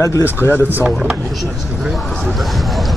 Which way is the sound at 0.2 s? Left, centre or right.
Left.